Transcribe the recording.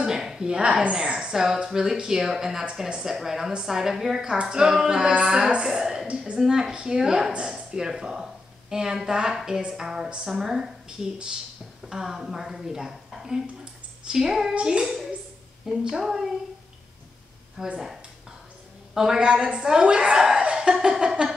Yes. In there. So it's really cute, and that's going to sit right on the side of your cocktail glass. That's so good. Isn't that cute? Yeah, that's beautiful. And that is our summer peach margarita. Cheers. Cheers. Enjoy. How is that? Oh my God, it's so good.